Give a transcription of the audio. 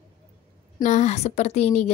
Nah, seperti ini.